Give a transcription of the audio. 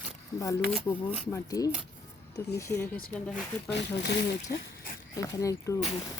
বালু, গোবর, মাটি তো মিশিয়ে রেখেছিলাম। দেখো কি পরিমাণ ঝরঝরে হয়েছে। এখানে একটু।